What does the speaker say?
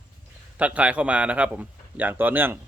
ทักทายเข้ามานะครับผมอย่างต่อเนื่อง